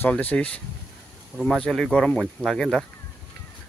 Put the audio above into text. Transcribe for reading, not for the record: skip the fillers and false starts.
चल्दैछ। रुममा चाहिँ अलिक गरम भयो लाग्यो नि त।